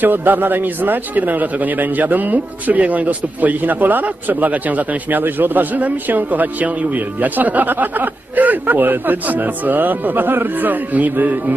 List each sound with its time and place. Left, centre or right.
0.0 s a man's voice: right